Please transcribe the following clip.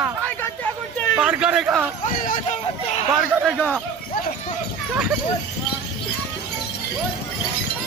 पार करेगा, पार करेगा.